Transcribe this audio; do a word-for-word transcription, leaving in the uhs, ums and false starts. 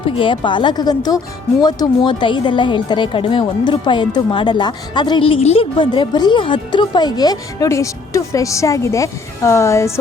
ಪಾಲಕ್ಗಂತೂ ಮೂವತ್ತು ಮೂವತ್ತೈದೆಲ್ಲ ಹೇಳ್ತಾರೆ, ಕಡಿಮೆ ಒಂದು ರೂಪಾಯಿ ಅಂತೂ ಮಾಡಲ್ಲ. ಆದರೆ ಇಲ್ಲಿ ಇಲ್ಲಿಗೆ ಬಂದರೆ ಬರೀ ಹತ್ತು ರೂಪಾಯಿಗೆ ನೋಡಿ ಎಷ್ಟು ಫ್ರೆಶ್ ಆಗಿದೆ.